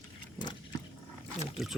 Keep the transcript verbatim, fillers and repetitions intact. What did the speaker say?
Chu.